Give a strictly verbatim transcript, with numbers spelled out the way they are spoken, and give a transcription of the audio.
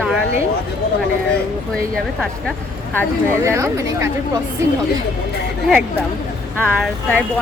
দাঁড়ালেই মানে হয়ে যাবে কাজটা, কাজ হয়ে গেলে মানে কাজের প্রসেসিং হবে। একদম। আর তাই।